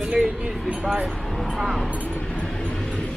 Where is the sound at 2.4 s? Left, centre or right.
Centre.